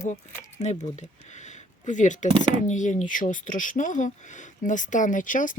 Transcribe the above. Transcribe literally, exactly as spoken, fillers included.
Не буде. Повірте, це не є нічого страшного. Настане час.